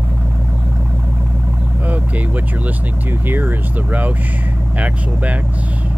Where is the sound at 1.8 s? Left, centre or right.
Centre.